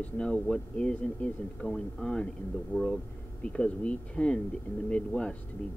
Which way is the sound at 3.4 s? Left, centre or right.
Centre.